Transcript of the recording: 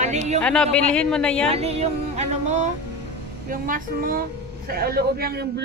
Mali yung Ano, bilhin mo na yan? Mali yung ano mo, yung mask mo. Sa loob yung blue.